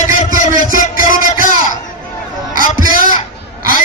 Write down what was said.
प्रकारचं व्यसन करू नका. आपल्या.